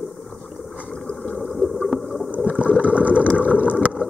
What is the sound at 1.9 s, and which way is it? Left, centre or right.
Boat, centre.